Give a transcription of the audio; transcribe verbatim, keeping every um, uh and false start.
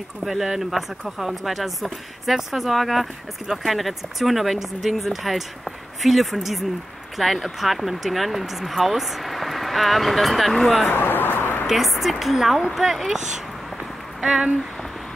Mikrowelle, einem Wasserkocher und so weiter. Also so Selbstversorger. Es gibt auch keine Rezeption, aber in diesem Ding sind halt viele von diesen kleinen Apartment-Dingern in diesem Haus. Ähm, und da sind dann nur Gäste, glaube ich. Ähm,